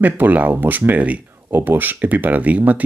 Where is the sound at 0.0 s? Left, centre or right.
Right.